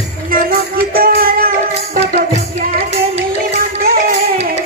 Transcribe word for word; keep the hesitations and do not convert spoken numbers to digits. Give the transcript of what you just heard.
ନାମ କି ତୋର ବାପ ଭିକ୍ଷା ନିମନ୍ତେ।